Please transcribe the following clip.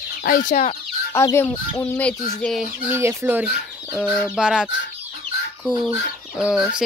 Aici avem un metis de mii de flori barat cu.